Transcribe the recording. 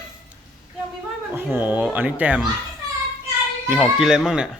อยากมีบ้านแบบ โอ้โห อันนี้แจม มีของกินอะไรมั่งเนี่ย